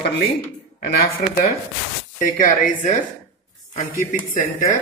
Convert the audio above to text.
Properly, and after that take a eraser and keep it center.